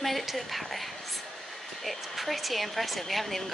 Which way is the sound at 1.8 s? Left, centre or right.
Centre.